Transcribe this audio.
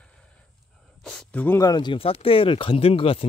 누군가는 지금 싹대를 건든 것 같습니다.